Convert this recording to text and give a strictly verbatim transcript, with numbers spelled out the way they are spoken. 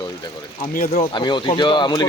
সহযোগিতা করে। আমি এদের আমি অতীত আওয়ামী লীগ।